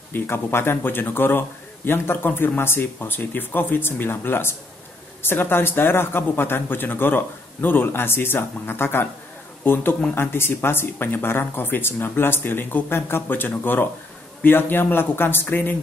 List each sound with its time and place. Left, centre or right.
0.1 s speech: left
15.4 s a woman's voice: left